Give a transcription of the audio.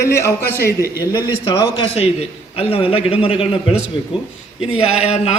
ಎಲ್ಲಿ ಅವಕಾಶ ಇದೆ, ಎಲ್ಲೆಲ್ಲಿ ಸ್ಥಳಾವಕಾಶ ಇದೆ, ಅಲ್ಲಿ ನಾವೆಲ್ಲ ಗಿಡ ಮರಗಳನ್ನ ಬೆಳೆಸಬೇಕು. ಇನ್ನು ನಾವು.